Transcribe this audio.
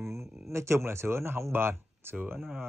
Nói chung là sữa nó không bền, sữa nó.